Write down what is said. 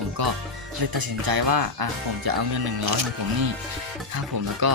ผมก็เลยตัดสินใจว่าอ่ะผมจะเอาเงิน 100ของผมนี่ ครับผมแล้วก็